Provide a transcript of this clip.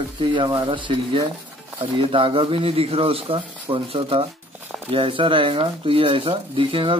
सकते ये हमारा सिल गया है और ये धागा भी नहीं दिख रहा उसका कौन सा था। ये ऐसा रहेगा तो ये ऐसा दिखेगा।